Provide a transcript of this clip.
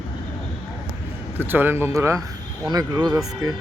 তো চলেন বন্ধুরা, অনেক রোদ আজকে।